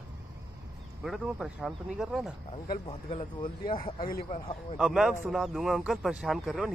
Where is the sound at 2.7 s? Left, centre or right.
Left.